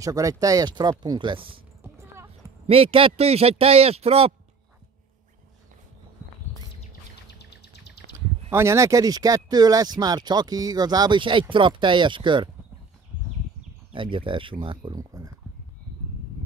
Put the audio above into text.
És akkor egy teljes trappunk lesz. Még kettő is egy teljes trapp. Anya, neked is kettő lesz már csak igazából, és egy trapp teljes kör. Egyet elsumákolunk vele.